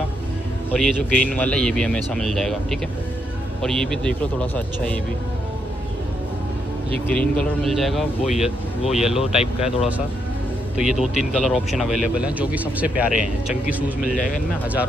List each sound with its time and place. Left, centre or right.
0.7 s speech: centre
7.1 s speech: centre
14.1 s speech: left